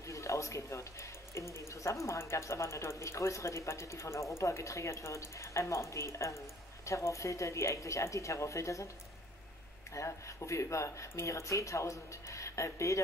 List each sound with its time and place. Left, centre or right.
0.0 s music: left
1.5 s speech: left
9.9 s speech: left